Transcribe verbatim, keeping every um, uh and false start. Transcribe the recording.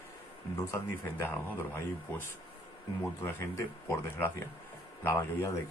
no tan diferentes a nosotros. Hay pues un montón de gente, por desgracia, la mayoría de